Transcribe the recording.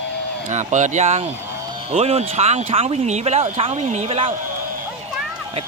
เปิดยังโอ้ยนู่นช้างช้างวิ่งหนีไปแล้ว ช้างวิ่งหนีไปแล้ว